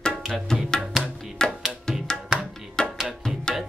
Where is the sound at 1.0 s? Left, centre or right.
Centre.